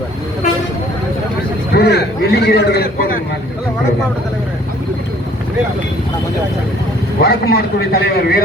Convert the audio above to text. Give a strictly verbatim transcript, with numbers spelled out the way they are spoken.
திரு வெள்ளிங்கிரி அவர்கள் போதும். வடக்கு மாவட்டத்துடைய தலைவர் வீர.